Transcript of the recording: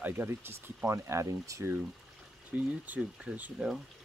I got to just keep on adding to YouTube because, you know,